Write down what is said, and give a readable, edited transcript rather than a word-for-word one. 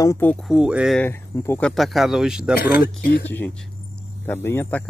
Um pouco atacada hoje da bronquite, gente. Tá bem atacada.